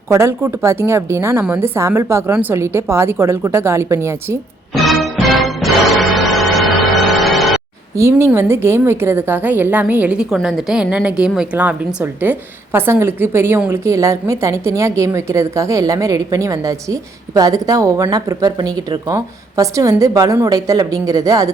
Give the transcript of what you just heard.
குடல் கூட்டு பார்த்திங்க அப்படின்னா நம்ம வந்து சாம்பிள் பார்க்குறோன்னு சொல்லிட்டு பாதி குடல் கூட்டை காலி பண்ணியாச்சு. ஈவினிங் வந்து கேம் வைக்கிறதுக்காக எல்லாமே எழுதி கொண்டு வந்துட்டேன். என்னென்ன கேம் வைக்கலாம் அப்படின்னு சொல்லிட்டு பசங்களுக்கு பெரியவங்களுக்கு எல்லாருக்குமே தனித்தனியாக கேம் வைக்கிறதுக்காக எல்லாமே ரெடி பண்ணி வந்தாச்சு. இப்போ அதுக்கு தான் ஒவ்வொன்றா ப்ரிப்பேர் பண்ணிக்கிட்டு இருக்கோம். ஃபஸ்ட்டு வந்து பலூன் உடைத்தல் அப்படிங்கிறது. அது.